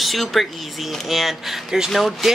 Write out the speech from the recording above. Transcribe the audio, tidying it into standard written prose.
Super easy, and there's no